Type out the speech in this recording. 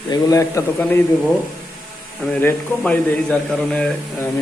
এগুলো একটা দোকানেই দেবো, আমি রেট কমাই দেই, যার কারণে আমি।